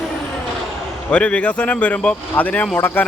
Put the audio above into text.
ഒരു വികസനം വരുമ്പം അതിനെ മുടക്കാൻ.